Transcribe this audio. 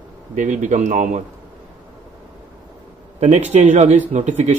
They will become normal. The next changelog is notification.